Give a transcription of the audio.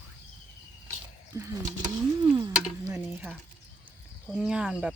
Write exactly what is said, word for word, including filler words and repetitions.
อื้อหือมื้อนี้ค่ะ ผลงานแบบ